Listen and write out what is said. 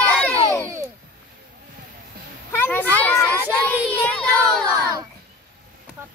Həmişə birlikdə olaq.